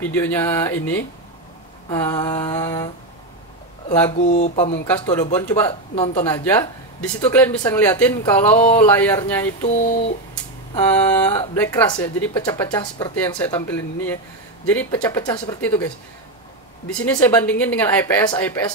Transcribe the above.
Videonya ini lagu Pamungkas To The Bone, coba nonton aja. Di situ kalian bisa ngeliatin kalau layarnya itu black crash ya, jadi pecah-pecah seperti yang saya tampilin ini ya. Jadi pecah-pecah seperti itu guys. Di sini saya bandingin dengan IPS. IPS.